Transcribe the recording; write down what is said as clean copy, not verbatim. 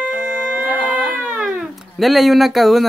Dele ahí una cada una.